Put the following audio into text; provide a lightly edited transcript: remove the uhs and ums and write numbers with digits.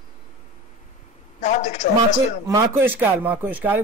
نعم دكتور. ماكو اشكال، ماكو اشكال.